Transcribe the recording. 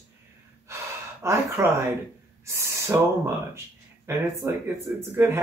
I cried so much. And it's like, it's a good